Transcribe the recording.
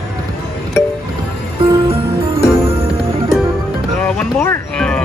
One more.